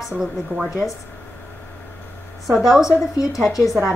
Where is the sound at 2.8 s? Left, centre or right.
Left.